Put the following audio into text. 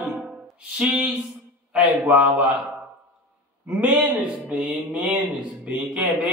X é igual a menos b, menos b, quem é b?